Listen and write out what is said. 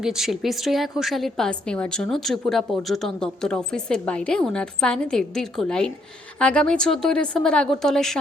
সঙ্গীত শিল্পী শ্রেয়া ঘোষালের পাস নেওয়ার জন্য ত্রিপুরা পর্যটন দপ্তর অফিসের বাইরে ওনার ফ্যানেদের দীর্ঘ লাইন। আগামী 14 ডিসেম্বর আগরতলায়।